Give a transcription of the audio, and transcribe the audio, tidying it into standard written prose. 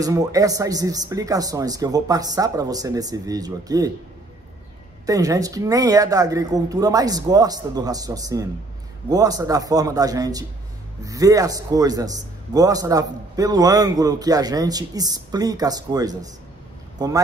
Essas explicações que eu vou passar para você nesse vídeo aqui, tem gente que nem é da agricultura, mas gosta do raciocínio, gosta da forma da gente ver as coisas, gosta pelo ângulo que a gente explica as coisas. Com mais